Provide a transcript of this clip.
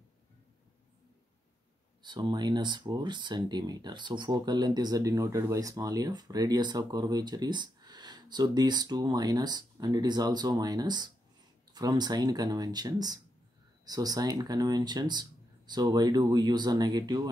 So minus 4 centimeter. So focal length is denoted by small f. Radius of curvature is, so these two minus, and it is also minus from sign conventions. So sign conventions, so why do we use a negative?